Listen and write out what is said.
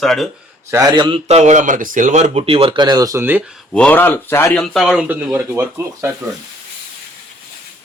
శారీ అంతా కూడా మనకి సిల్వర్ బుట్టి వర్క్ అనేది వస్తుంది. ఓవరాల్ శారీ అంతా కూడా ఉంటుంది వర్క్. ఒకసారి చూడండి.